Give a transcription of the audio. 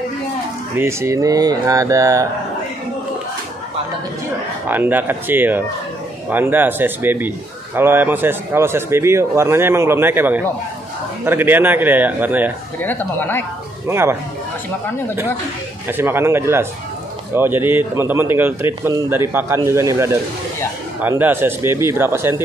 Di sini ada panda kecil. Panda kecil. Panda size baby. Kalau emang size baby warnanya emang belum naik ya, Bang ya? Belum. Ntar gedean naik dia ya warna ya. Gedeannya tambah nggak naik. Emang apa? Ngasih makannya nggak jelas. Ngasih makanan nggak jelas. Oh, jadi teman-teman tinggal treatment dari pakan juga nih, brother. Iya. Panda size baby berapa senti?